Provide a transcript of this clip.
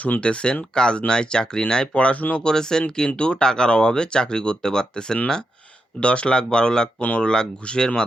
শুনতেছেন, কাজ নাই, চাকরি নাই, পড়াশুনো করেছেন কিন্তু টাকার অভাবে চাকরি করতে পারতেছেন না। 10 লাখ, 12 লাখ, 15 লাখ ঘুষের মাধ্যমে।